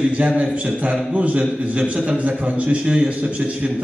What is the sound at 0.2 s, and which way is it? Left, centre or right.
A man's voice, right.